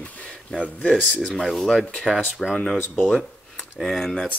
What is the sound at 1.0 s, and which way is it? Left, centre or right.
Speech, centre.